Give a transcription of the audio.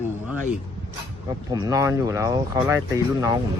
แล้วไงอีก ก็ผมนอนอยู่แล้วเขาไล่ตีรุ่นน้องผม